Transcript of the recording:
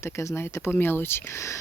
Таке, знаєте, по мелочі.